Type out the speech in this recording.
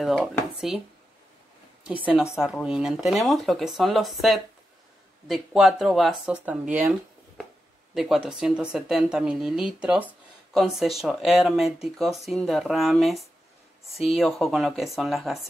Doblen, ¿sí? Y se nos arruinen. Tenemos lo que son los sets de 4 vasos también, de 470 mililitros, con sello hermético, sin derrames, ¿sí? Ojo con lo que son las